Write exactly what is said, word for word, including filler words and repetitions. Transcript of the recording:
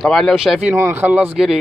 طبعا لو شايفين هون خلص قلي.